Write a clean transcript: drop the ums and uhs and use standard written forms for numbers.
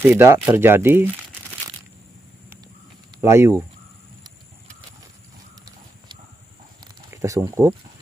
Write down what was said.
Tidak terjadi layu. Kita sungkup.